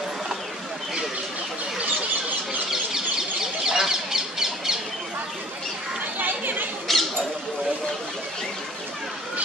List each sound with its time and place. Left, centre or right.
3.6 s bird: centre
6.1 s chatter: right
6.9 s squawk: centre